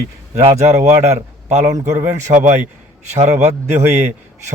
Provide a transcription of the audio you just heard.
রাজার অর্ডার পালন করবেন সবাই সারবাধ্য হয়ে।